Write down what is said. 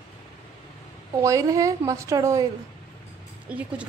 Oil है, mustard oil, ये कुछ।